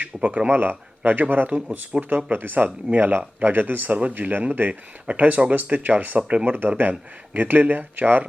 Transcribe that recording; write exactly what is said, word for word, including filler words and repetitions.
उपक्रमाला राज्यभरातून उत्स्फूर्त प्रतिसाद मिळाला. राज्यातील सर्वच जिल्ह्यांमध्ये अठ्ठावीस ऑगस्ट ते चार सप्टेंबर दरम्यान घेतलेल्या चार.